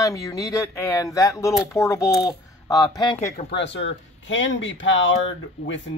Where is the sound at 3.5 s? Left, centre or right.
Left.